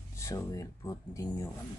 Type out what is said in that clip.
So we'll put the new one.